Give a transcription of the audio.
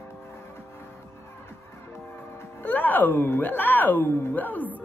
Hello, hello. That was